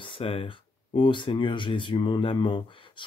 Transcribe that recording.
Serre. Ô Seigneur Jésus, mon amant,